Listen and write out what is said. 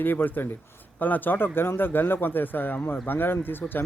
తెలియపరుస్తుంది. పలానా చోట ఒక గని ఉందో, గనిలో కొంత బంగారం తీసుకొచ్చి.